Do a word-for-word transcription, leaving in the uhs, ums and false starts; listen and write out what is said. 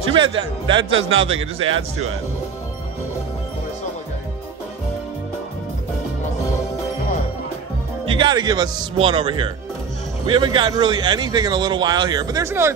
Too bad that, that does nothing. It just adds to it. But I sound like I. You gotta give us one over here. We haven't gotten really anything in a little while here, but there's another.